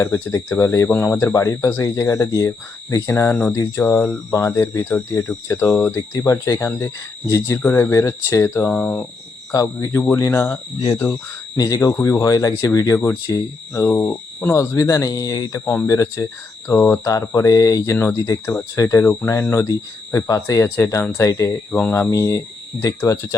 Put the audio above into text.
করছে দেখতে পেলে। এবং আমাদের বাড়ির পাশে এই জায়গাটা দিয়ে দেখছি না নদীর জল বাঁধের ভিতর দিয়ে ঢুকছে। তো দেখতেই পাচ্ছ এখান দিয়ে ঝিরঝির করে বেরোচ্ছে। তো কাউকে কিছু বলি না, যেহেতু নিজেকেও খুবই ভয় লাগছে, ভিডিও করছি, তো কোনো অসুবিধা নেই, এইটা কম বেরোচ্ছে। তো তারপরে এই যে নদী দেখতে পাচ্ছ, এটা রূপনারায়ণ নদী, ওই পাশেই আছে ডান সাইডে। এবং আমি দেখতে পাচ্ছ।